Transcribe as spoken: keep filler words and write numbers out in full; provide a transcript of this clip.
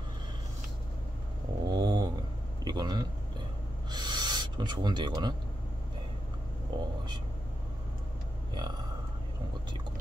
오, 이거는 네. 좀 좋은데 이거는. 네. 오, 야, 이런 것도 있구나.